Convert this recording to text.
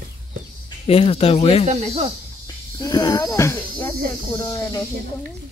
Eso está bueno. Está mejor. Sí, ahora ya se curó del ojito.